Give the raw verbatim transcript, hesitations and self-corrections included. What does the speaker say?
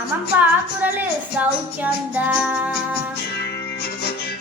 பாக்குரலு சௌக்கியம்தான்.